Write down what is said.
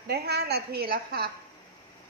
ได้ 5 นาทีแล้วค่ะ